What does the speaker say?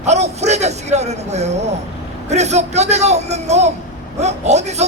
바로 후레자식이라 그러는 거예요. 그래서 뼈대가 없는 놈, 어디서